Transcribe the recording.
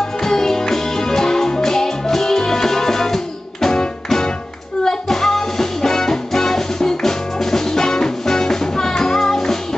吹いたでキス。私のこと好きかしら。